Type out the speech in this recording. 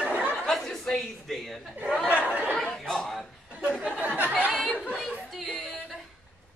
Let's just say he's dead. God. Hey, police dude.